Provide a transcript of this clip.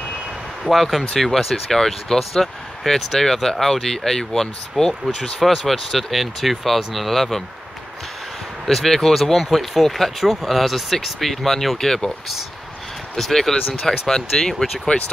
Welcome to Wessex Garages Gloucester. Here today we have the Audi A1 Sport, which was first registered in 2011. This vehicle is a 1.4 petrol and has a 6-speed manual gearbox. This vehicle is in tax band D, which equates to